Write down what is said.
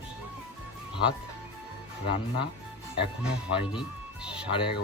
ভাত রান্না এখনও হয়নি, 11:30।